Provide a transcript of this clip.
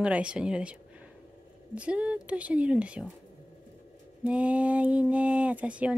ぐらい一緒にいるでしょ。ずーっと一緒にいるんですよ。ねえ、いいね、優しいよ。